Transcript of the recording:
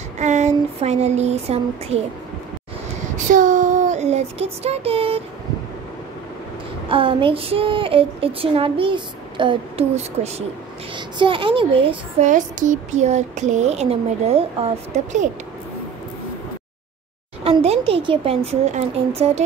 and finally some clay. So let's get started. Make sure it should not be too squishy. So anyways, first keep your clay in the middle of the plate. And then take your pencil and insert it.